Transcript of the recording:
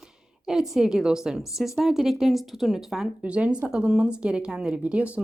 Evet sevgili dostlarım, sizler dileklerinizi tutun lütfen. Üzerinize alınmanız gerekenleri biliyorsunuz.